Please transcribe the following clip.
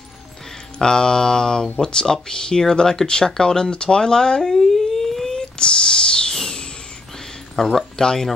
What's up here that I could check out in the Twilight? A guy in a